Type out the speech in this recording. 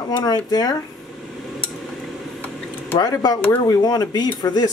That one right there. Right about where we want to be for this.